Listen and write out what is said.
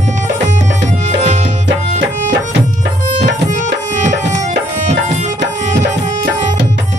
(no speech)